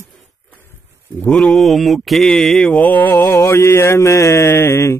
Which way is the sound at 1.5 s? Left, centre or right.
Centre.